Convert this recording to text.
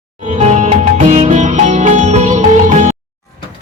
(no speech)